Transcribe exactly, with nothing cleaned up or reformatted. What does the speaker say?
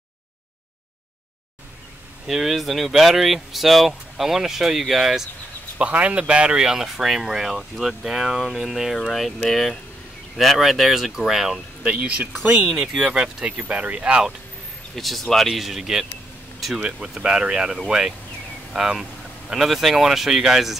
Here is the new battery. So I want to show you guys behind the battery on the frame rail. If you look down in there, right there, that right there is a ground that you should clean if you ever have to take your battery out. It's just a lot easier to get to it with the battery out of the way. Um, another thing I want to show you guys is